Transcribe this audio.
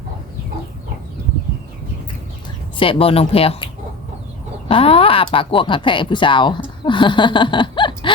แซ่บบ่น้องแพรว อ้าปากกวกหักแท้ผู้สาว